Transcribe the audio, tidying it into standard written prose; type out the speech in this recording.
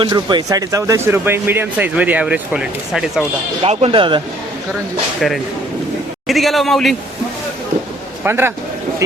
2 रुपये, 1450 रुपये. मीडियम साईजमध्ये ॲव्हरेज क्वालिटी, 14.5. गाव कोणतं दादा? करंजी. करंजी. किती गेला हो माऊली? 15.